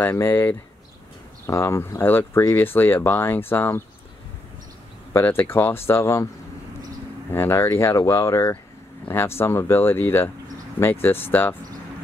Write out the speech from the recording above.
I made. I looked previously at buying some, but at the cost of them, and I already had a welder and have some ability to make this stuff.